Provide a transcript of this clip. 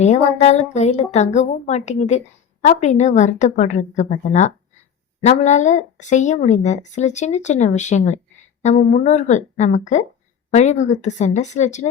வந்தாலும் கையில் தங்கவும் மாட்டேங்குது அப்படின்னு வருத்தப்படுறதுக்கு பதிலாக நம்மளால் செய்ய முடிந்த சில சின்ன சின்ன விஷயங்கள், நம்ம முன்னோர்கள் நமக்கு வழிவகுத்து சென்ற சில சின்ன